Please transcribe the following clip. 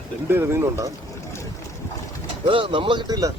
രണ്ടുപേരും മീനുണ്ടാ? നമ്മളെ കിട്ടിയില്ല.